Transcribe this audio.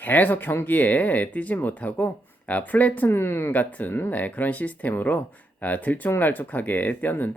계속 경기에 뛰지 못하고 플래툰 같은 그런 시스템으로 들쭉날쭉하게 뛰었는데.